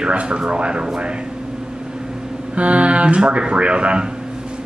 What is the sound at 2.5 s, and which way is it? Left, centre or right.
Speech, right.